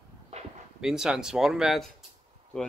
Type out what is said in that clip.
Wenn's ans warm wird, da